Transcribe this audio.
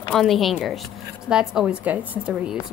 on the hangers. So that's always good since they're reusable.